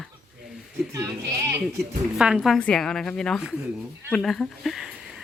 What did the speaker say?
คิดถึง คิดถึง ฟังเสียงเอานะครับพี่น้อง คิดถึง คุณนะ